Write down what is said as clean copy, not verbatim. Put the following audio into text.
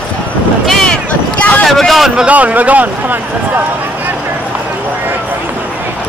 Okay, let's go. Okay, we're going, we're going, we're going. Come on, let's go.